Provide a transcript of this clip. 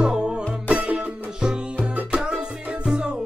Poor man, machine, a constant soul.